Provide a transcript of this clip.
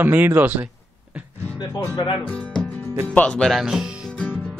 2012. De postverano. De postverano.